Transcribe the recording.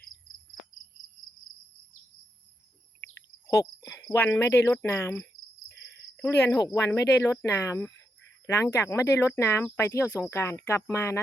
6 วันไม่ได้รดน้ำ ทุเรียน 6 วันไม่ได้รดน้ำ หลังจากไม่ได้รดน้ำไปเที่ยวสงกรานต์กลับมานะ